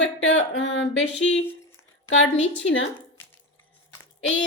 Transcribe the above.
একটা বেশি কার্ড নিচ্ছি না। এই।